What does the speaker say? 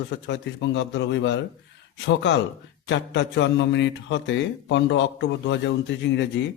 1436 বঙ্গাব্দ রবিবার সকাল 4টা 54 মিনিট হতে 15 অক্টোবর 2029 ইংরেজি।